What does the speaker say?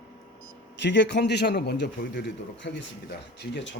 기계 컨디션을 먼저 보여드리도록 하겠습니다. 기계.